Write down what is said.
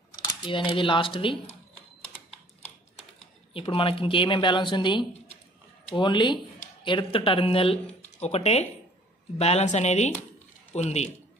ఇది అనేది లాస్ట్ది. ఇప్పుడు మనకి ఇంకేమేం బ్యాలెన్స్ ఉంది? Only earth terminal ఒకటే బ్యాలెన్స్ అనేది ఉంది.